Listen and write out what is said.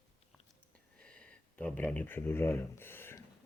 Dobra, nie przedłużając.